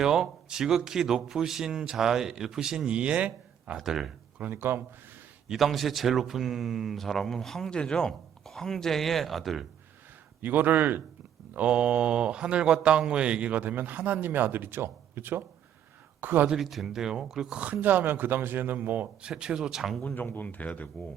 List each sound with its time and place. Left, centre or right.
0.0 s a man's voice: centre
3.8 s a man's voice: centre
4.5 s a man's voice: right
5.5 s a man's voice: centre
10.4 s a man's voice: right
11.5 s a man's voice: centre
16.5 s a man's voice: centre
17.6 s a man's voice: right
19.4 s a man's voice: centre
20.1 s speech: left